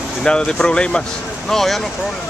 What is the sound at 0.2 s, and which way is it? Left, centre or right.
Speech, centre.